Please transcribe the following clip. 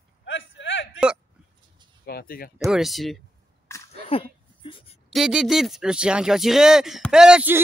Pas raté, gars. Et ouais, elle est stylée. Dit, dit, dit. Le Syrien qui va tirer. Et le.